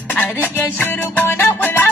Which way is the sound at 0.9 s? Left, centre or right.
Left.